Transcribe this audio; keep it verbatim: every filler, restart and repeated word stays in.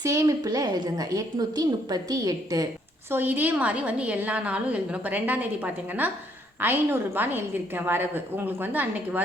சேமிப்பில் எழுதுங்க எட்நூற்றி முப்பத்தி எட்டு. ஸோ இதே மாதிரி வந்து எல்லா நாளும் எழுதணும். இப்போ ரெண்டாம் தேதி பார்த்தீங்கன்னா ஐநூறுரூபான்னு எழுதியிருக்கேன் வரவு. உங்களுக்கு வந்து அன்னைக்கு.